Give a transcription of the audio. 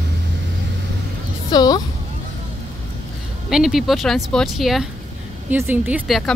So many people transport here using this. They are